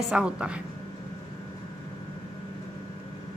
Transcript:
ऐसा होता है।